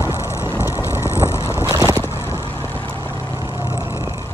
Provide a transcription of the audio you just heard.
(no speech)